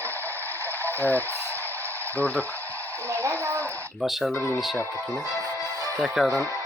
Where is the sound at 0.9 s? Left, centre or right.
Left.